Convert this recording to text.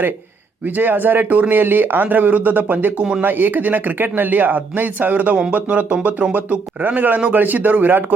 ವಿಜಯ್ ಹಜಾರೆ ಟೂರ್ನಿಯಲ್ಲಿ ಆಂಧ್ರ ವಿರುದ್ಧದ ಪಂದ್ಯಕ್ಕೂ ಮುನ್ನ ಏಕದಿನ ಕ್ರಿಕೆಟ್ನಲ್ಲಿ 15,999 ರನ್ಗಳನ್ನು ಗಳಿಸಿದ್ದರು ವಿರಾಟ್.